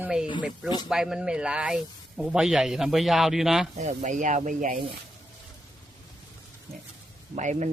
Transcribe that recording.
ไม่ปลูกใบมันไม่ลาย โอ้ใบใหญ่นะใบยาวดีนะ เออใบยาวใบใหญ่เนี่ย ใบมัน